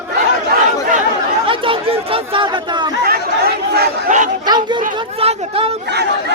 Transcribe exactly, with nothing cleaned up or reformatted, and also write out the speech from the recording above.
জাহাঙ্গীর খান স্বাগতম, জাহাঙ্গীর খান স্বাগতম।